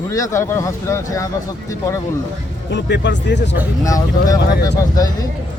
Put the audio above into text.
ঘুরিয়ে তারপরে হসপিটালের ঠিকানাটা সত্যি পরে বললো। কোনো পেপারস দিয়েছে সঠিক? না, ওখান থেকে কোনো পেপার দেয়নি।